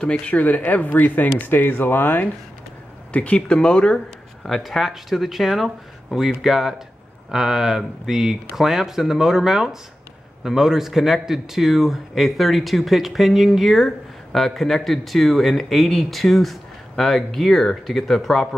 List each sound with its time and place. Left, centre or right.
0.0 s speech: left
0.4 s speech: left
3.1 s speech: left
4.5 s speech: centre